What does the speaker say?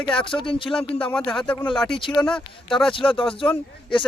100 দিন ছিলাম, কিন্তু আমাদের হাতে কোনো লাঠি ছিল না। তারা ছিল 10 জন এসে।